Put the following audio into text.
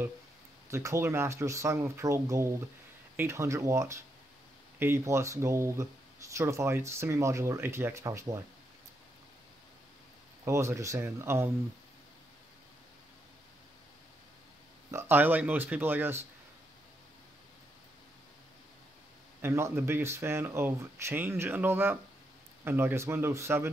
The Cooler Master Silent Pearl Gold 800 watt 80 plus gold certified semimodular ATX power supply. What was I just saying? I, like most people, I guess, am not the biggest fan of change and all that. And I guess Windows 7